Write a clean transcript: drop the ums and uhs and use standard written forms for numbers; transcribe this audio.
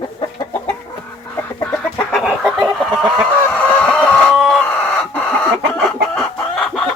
(no speech)